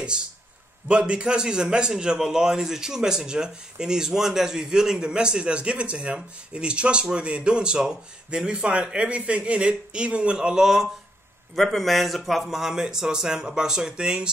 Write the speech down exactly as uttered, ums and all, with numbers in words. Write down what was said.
But because he's a messenger of Allah and he's a true messenger and he's one that's revealing the message that's given to him and he's trustworthy in doing so, then we find everything in it, even when Allah reprimands the Prophet Muhammad about certain things.